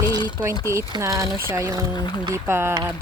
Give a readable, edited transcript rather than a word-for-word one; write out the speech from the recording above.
28 na ano siya, yung hindi pa.